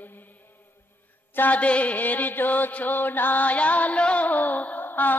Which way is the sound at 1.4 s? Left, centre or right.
Left.